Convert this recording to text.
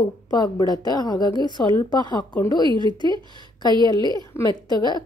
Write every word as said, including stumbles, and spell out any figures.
ಉಪ್ಪಾಗಿಬಿಡತ್ತೆ. ಹಾಗಾಗಿ ಸ್ವಲ್ಪ ಹಾಕ್ಕೊಂಡು ಈ ರೀತಿ ಕೈಯಲ್ಲಿ ಮೆತ್ತಗೆ.